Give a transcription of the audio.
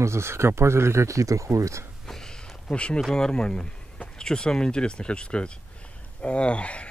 Тут копатели какие-то ходят. В общем, это нормально. Что самое интересное хочу сказать.